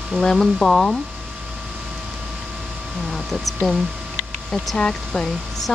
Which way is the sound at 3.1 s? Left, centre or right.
Centre.